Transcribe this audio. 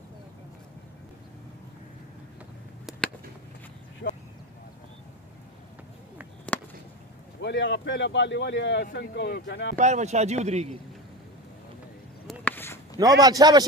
ولې هغه پهله بال دی، ولې څنګه کوي که نه؟ امپایر به شاجي ودرېږي. نو بال شابه.